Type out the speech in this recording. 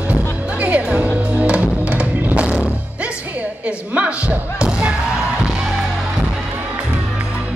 Look at here now. This here is my show.